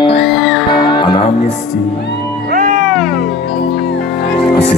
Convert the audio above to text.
A náměstí asi.